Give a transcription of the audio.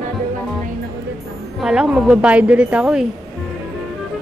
Another 1.9 na ulit ah. Kala ko magbabayad ulit ako eh.